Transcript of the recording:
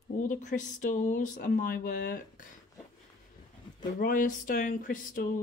All the crystals are my work. The Raya Stone crystals